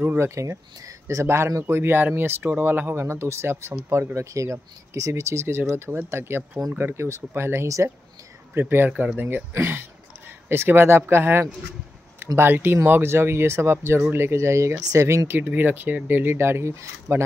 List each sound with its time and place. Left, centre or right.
0.2 s speech: right
1.0 s speech: right
7.6 s speech: right
8.5 s speech: right
15.3 s speech: right